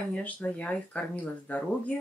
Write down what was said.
Конечно, я их кормила с дороги.